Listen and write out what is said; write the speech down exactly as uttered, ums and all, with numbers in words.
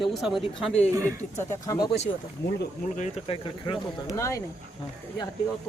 त्या ऊसामध्ये खांबे इलेक्ट्रिकचा, त्या खांबापाशी होता. मुलगा मुलगा इथं काय कर- खेळत होता का? नाही नाही, या हत्तीगाव.